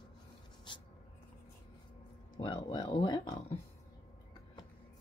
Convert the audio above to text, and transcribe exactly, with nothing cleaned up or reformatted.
Well, well, well.